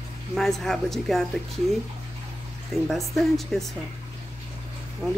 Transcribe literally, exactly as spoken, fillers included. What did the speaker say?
Mais rabo de gato aqui. Tem bastante, pessoal. Olha.